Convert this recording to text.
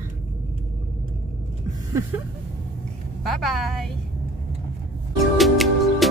Bye-bye.